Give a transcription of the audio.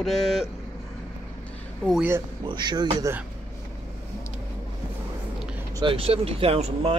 Oh yeah, we'll show you the... So 70,000 miles.